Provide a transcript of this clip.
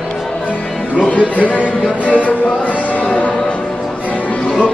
Lo que tenga que pasar.